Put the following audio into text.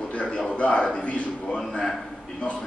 Poter dialogare di viso con il nostro.